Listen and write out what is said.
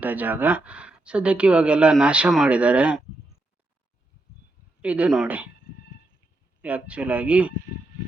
ಜಾಗ. ಸದ್ಯಕ್ಕೆ ಇವಾಗೆಲ್ಲ ನಾಶ ಮಾಡಿದ್ದಾರೆ. ಇದು ನೋಡಿ, ಆ್ಯಕ್ಚುಲಾಗಿ.